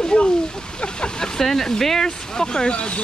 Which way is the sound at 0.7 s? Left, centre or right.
Left.